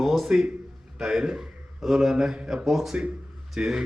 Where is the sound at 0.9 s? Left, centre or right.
Centre.